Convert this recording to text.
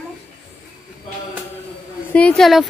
Sí, solo.